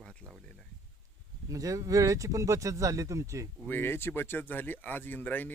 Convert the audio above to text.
भात लावलेला आहे. म्हणजे वेळेची पण बचत झाली तुमची. वेळेची बचत झाली. आज इंद्रायणी.